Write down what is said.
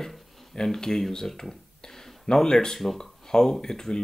And kuser2. Now let's look how it will